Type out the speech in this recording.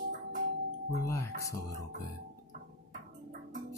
Relax a little bit.